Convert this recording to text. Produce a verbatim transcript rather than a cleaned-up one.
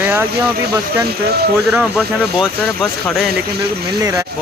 मैं आ गया हूँ अभी बस स्टैंड पे, खोज रहा हूँ बस। यहाँ पे बहुत सारे बस खड़े हैं लेकिन मेरे को मिल नहीं रहा है।